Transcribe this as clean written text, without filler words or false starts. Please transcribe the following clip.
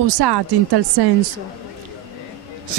Usati in tal senso?